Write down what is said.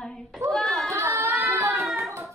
우와!